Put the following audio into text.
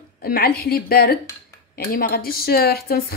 مع الحليب بارد، يعني ما غاديش حتى نسخن.